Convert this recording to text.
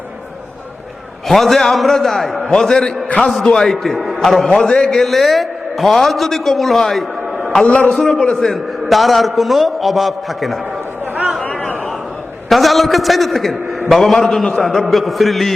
হজে আমরা যাই, হজের খাস দোয়া এইটে। আর হজে গেলে হজ যদি কবুল হয়, আল্লাহ রসুল বলেছেন তার আর কোনো অভাব থাকে না। কাজে আল্লাহর কাছে চাইতে থাকেন, বাবা মার জন্য চান, রব্বে ফিরলি।